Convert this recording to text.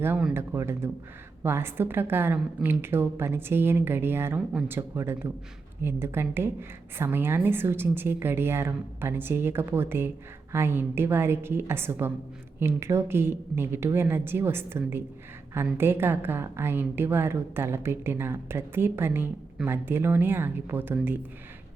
ఉండకూడదు. వాస్తు ప్రకారం ఇంట్లో పనిచేయని గడియారం ఉంచకూడదు. ఎందుకంటే సమయాన్ని సూచించే గడియారం పనిచేయకపోతే ఆ ఇంటి వారికి అశుభం. ఇంట్లోకి నెగిటివ్ ఎనర్జీ వస్తుంది. అంతేకాక ఆ ఇంటి వారు తలపెట్టిన ప్రతి పని మధ్యలోనే ఆగిపోతుంది.